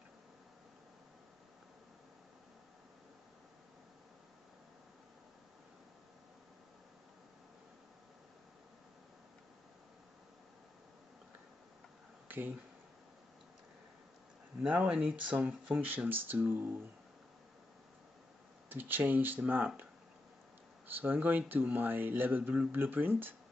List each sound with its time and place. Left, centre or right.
12.3 s speech: right
14.7 s speech: right
18.7 s speech: right
20.8 s speech: right